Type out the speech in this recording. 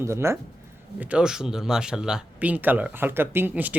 সুন্দর না? এটাও সুন্দর মাশাআল্লাহ। পিঙ্ক কালার, হালকা পিঙ্ক মিষ্টি।